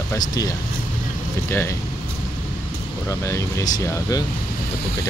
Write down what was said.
Pasti lah kedai orang Melayu Malaysia ke ataupun kedai.